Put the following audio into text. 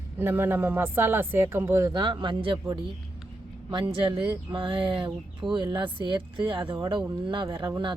நம்ம மசாலா சேர்க்கும்போது தான் மஞ்சள் பொடி, மஞ்சள், உப்பு எல்லாம் சேர்த்து அதோட ஒன்றா விரவுனா.